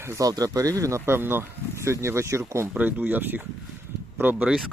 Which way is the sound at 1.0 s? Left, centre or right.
Right.